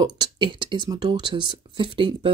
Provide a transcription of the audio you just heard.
But it is my daughter's 15th birthday.